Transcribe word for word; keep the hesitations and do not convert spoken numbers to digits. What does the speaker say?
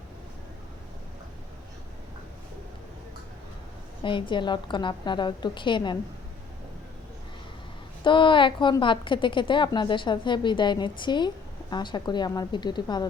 এই যে লটকন, আপনারাও একটু খেয়ে নেন। তো এখন ভাত খেতে খেতে আপনাদের সাথে বিদায় নিচ্ছি। আশা করি আমার ভিডিওটি ভালো।